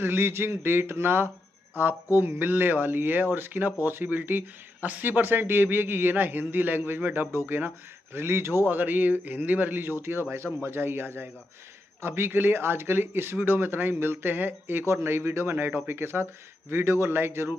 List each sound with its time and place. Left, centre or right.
0.0 s speech: right
7.2 s speech: right
7.5 s speech: right